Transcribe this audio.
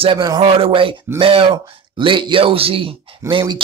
Hardaway, Mel, Lit Yoshi. Man, we